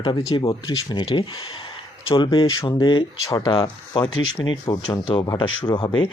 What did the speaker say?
9টা বেজে 32 মিনিটে, চলবে সন্ধে 6টা 35 মিনিট পর্যন্ত। ভাটা শুরু হবে।